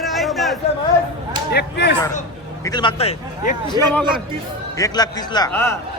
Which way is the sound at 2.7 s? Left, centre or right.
Centre.